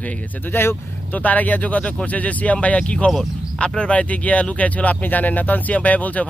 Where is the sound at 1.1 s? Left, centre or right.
Left.